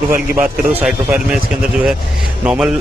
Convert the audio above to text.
Profile की बात करें तो साइड प्रोफाइल में इसके अंदर जो है नॉर्मल।